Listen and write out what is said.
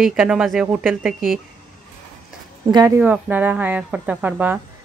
ইখানোর মাঝে হোটেল থাকি গাড়িও আপনারা হায়ার করতা পারবা।